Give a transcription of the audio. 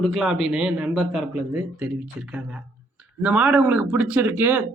கொடுக்கலாம் அப்படின்னு நண்பர் தரப்புலேருந்து தெரிவிச்சிருக்காங்க. இந்த மாடு உங்களுக்கு பிடிச்சிருக்கு.